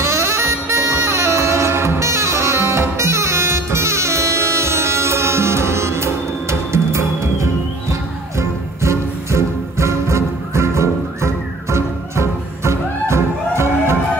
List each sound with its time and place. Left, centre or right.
0.0 s music: right